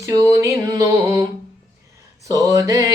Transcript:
നിന്നു. സോദ.